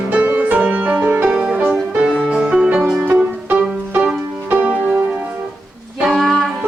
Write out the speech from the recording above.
Я.